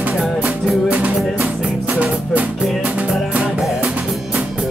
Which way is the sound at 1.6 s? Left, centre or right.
Right.